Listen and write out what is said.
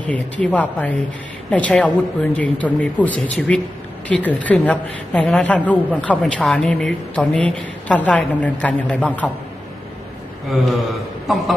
เหตุที่ว่าไปได้ใช้อาวุธปืนยิงจนมีผู้เสียชีวิตที่เกิดขึ้นครับในฐานะท่านผู้บังคับบัญชานี่มีตอนนี้ท่านได้ดำเนินการอย่างไรบ้างครับ ต้อง